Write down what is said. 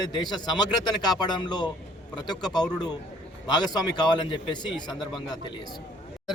దేశ సమగ్రతను కాపాడడంలో ప్రతి ఒక్క పౌరుడు భాగస్వామి కావాలని చెప్పేసి ఈ సందర్భంగా తెలియజేస్తుంది.